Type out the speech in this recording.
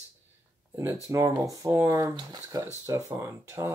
In its normal form, it's got stuff on top.